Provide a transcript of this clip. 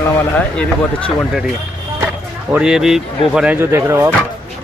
वाला है, ये भी बहुत अच्छी क्वान्टिटी है। और ये भी वूफर है जो देख रहे हो आप।